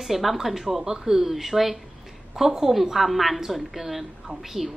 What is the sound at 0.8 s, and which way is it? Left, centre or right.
A woman's voice, centre.